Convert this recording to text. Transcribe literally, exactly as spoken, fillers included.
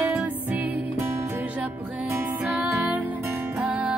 Aussi que j'apprenne seule à.